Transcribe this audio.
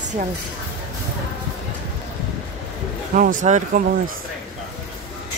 Vamos a ver cómo es.